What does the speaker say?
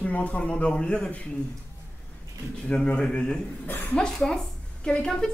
En train de m'endormir et puis tu viens de me réveiller. Moi, je pense qu'avec un petit